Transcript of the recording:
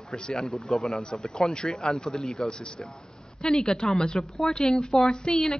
Democracy and good governance of the country and for the legal system. Tanika Thomas reporting for Scene